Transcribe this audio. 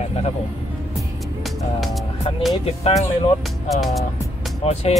นะครับผม คันนี้ติดตั้งในรถPorsche